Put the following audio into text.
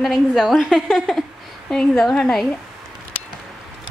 Nó đánh dấu. Nó đánh dấu nó đấy.